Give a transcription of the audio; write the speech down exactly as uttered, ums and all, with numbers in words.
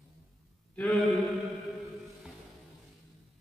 Two.